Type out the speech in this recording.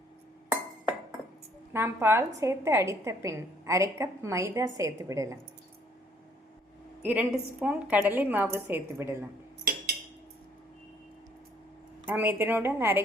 நாம் பால் சேர்த்து அடித்த பின் அரை கப் மைதா சேர்த்து விடலாம். 2 ஸ்பூன் கடலை மாவு சேர்த்து விடலாம். நாம் இதனுடன் அரை